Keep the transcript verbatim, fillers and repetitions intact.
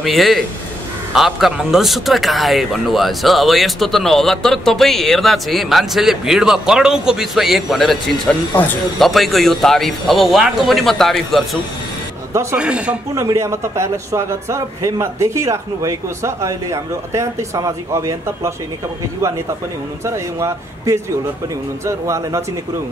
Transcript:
हे आपका मंगलसूत्र कहाँ है भन्नुभएछ। अब यस्तो त नहोला, तर तपाईँ हेर्दा चाहिँ मान्छेले भिडमा करोडौँको बिचमा एक भनेर चिन्छन्। तपाईँको यो तारिफ, अब उहाँको पनि म तारिफ गर्छु। दर्शक सम्पूर्ण मिडियामा तपाईँहरूलाई स्वागत छ र फ्रेममा देखिराख्नु भएको छ अहिले हाम्रो अत्यन्तै सामाजिक अभियन्ता प्लस नेकपाको युवा नेता पनि हुनुहुन्छ र उहाँ पिएचडी होल्डर पनि हुनुहुन्छ। उहाँलाई नचिन्ने कुरो।